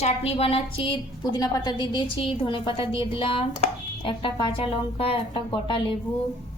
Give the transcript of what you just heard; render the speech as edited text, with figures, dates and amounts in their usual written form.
চাটনি বানাচ্ছি, পুদিনা পাতা দিয়ে দিয়েছি, ধনে পাতা দিয়ে দিলাম, একটা কাঁচা লঙ্কা, একটা গোটা লেবু।